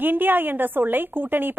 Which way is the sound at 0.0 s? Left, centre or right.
Right.